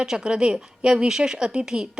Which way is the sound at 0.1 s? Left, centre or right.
Right.